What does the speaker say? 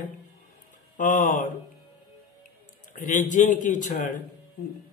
और रेजिन की छड़।